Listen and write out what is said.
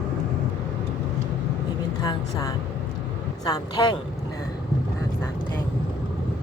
นี่เป็นทางสามแท่งนะทางสามแท่ง